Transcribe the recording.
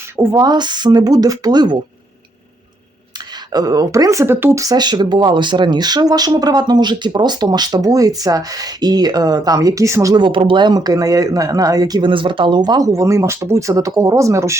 У вас не буде впливу. В принципі, тут все, що відбувалося раніше у вашому приватному житті, просто масштабується, і там якісь, можливо, проблемки, на які ви не звертали увагу, вони масштабуються до такого розміру, що